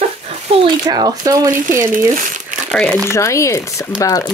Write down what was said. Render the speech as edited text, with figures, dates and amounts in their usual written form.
Holy cow, so many candies. All right, a giant